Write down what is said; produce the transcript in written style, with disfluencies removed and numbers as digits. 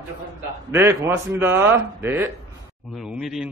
네, 고맙습니다. 네. 오늘 우미린.